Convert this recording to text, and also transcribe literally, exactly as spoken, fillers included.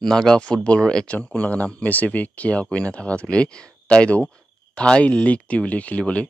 Naga footballer ekjon kun laga naam Messi Kia koina thaka tu hoile tai tu Thai league te hoile khilibole.